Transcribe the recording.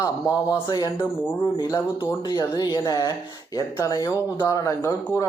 அமாவாசை அன்று முழு நிலவு தோன்றியது என எத்தனையோ உதாரணங்கள் கூறலாம்.